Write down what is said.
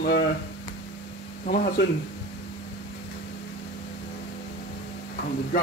Thomas Hudson on the drop.